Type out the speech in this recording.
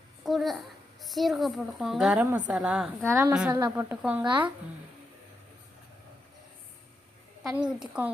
கூட சீரகம் போட்டுக்கோங்க. கரம் மசாலா. கரம் மசாலா போட்டுக்கோங்க. தண்ணி ஊற்றிக்கோங்க.